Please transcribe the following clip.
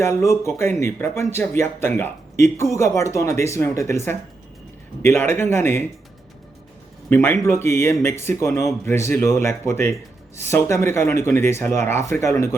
దేశాల్లో కొకైన్ని ప్రపంచవ్యాప్తంగా ఎక్కువగా వాడుతున్న దేశం ఏమిటో తెలుసా? ఇలా అడగంగానే మీ మైండ్లోకి ఏ మెక్సికోనో, బ్రెజిలో, లేకపోతే సౌత్ అమెరికాలోని కొన్ని దేశాలు, ఆఫ్రికాలోని కొన్ని